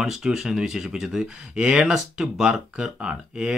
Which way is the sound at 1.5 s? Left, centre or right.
Right.